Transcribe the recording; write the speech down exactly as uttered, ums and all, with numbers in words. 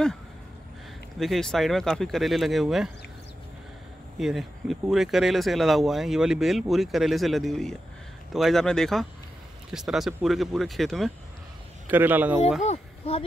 देखिए इस साइड में काफ़ी करेले लगे हुए हैं। ये रहे, ये पूरे करेले से लदा हुआ है, ये वाली बेल पूरी करेले से लदी हुई है। तो गाइस आपने देखा किस तरह से पूरे के पूरे खेत में करेला लगा हुआ है।